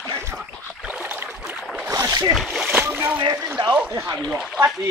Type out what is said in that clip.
我喵你喺邊度？喺下面喎。